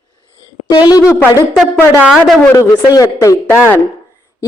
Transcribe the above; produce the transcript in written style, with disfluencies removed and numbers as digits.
தெளிவுபடுத்தப்படாத ஒரு விஷயத்தை தான்.